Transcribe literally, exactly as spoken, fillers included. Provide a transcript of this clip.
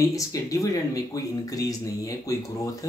इसके डिविडेंड में कोई इंक्रीज नहीं है, कोई ग्रोथ।